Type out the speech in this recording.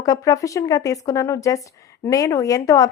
ఒక ప్రొఫెషన్గా తీసుకున్నాను. జస్ట్ నేను ఎంతో.